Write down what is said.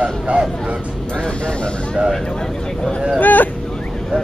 Cops, three of the gang members died. Yeah.